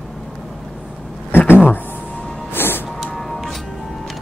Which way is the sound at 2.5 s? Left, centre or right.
Left.